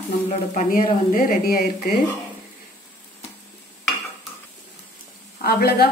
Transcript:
நம்மளோட பணியாரம் வந்து ரெடி ஆயிருக்கு. அவ்வளோதான்.